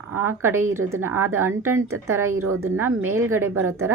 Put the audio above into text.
ಆ ಕಡೆ ಇರೋದನ್ನು, ಅದು ಅಂಟಂಟು ಥರ ಇರೋದನ್ನು ಮೇಲ್ಗಡೆ ಬರೋ ಥರ.